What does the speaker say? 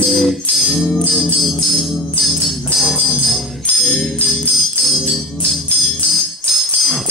(no speech)